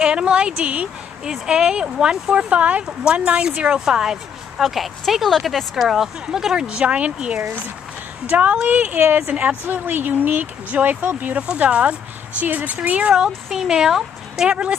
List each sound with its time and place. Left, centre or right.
0.0 s speech: centre
2.5 s speech: right
11.3 s speech: right
13.1 s speech: centre